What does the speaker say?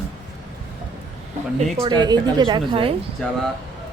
এরপরে এইদিকে দেখায়। যারা।